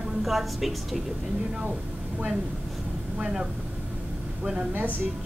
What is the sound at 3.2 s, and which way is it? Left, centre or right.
Speech, centre.